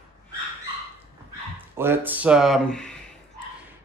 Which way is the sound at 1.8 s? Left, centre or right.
Centre.